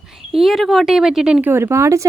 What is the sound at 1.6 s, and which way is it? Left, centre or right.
Speech, right.